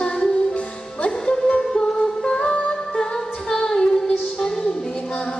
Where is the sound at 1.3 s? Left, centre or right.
Centre.